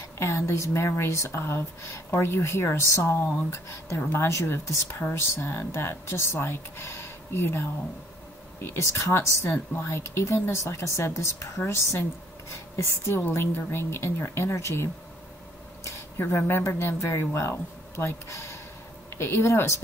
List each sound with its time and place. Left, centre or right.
0.2 s speech: left
5.1 s a woman's voice: left
16.2 s speech: left